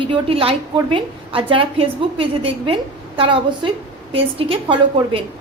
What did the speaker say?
ভিডিওটি লাইক করবেন, আর যারা ফেসবুক পেজে দেখবেন তারা অবশ্যই পেজটিকে ফলো করবেন।